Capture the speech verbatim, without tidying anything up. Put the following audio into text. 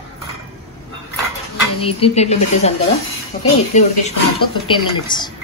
నేను ఇడ్లీ ప్లేట్లో పెట్టేశాను కదా. Okay, idli ఉడికించుకున్నాక fifteen minutes.